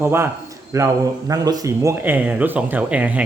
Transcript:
ราะว่าเรานั่งรถสีม่วงแอร์รถสองแถวแอร์แห่ง